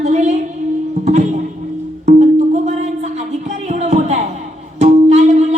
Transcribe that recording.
बांधलेले नाही. पण तुकोबारायांचा अधिकार एवढा मोठा आहे. काय म्हणला?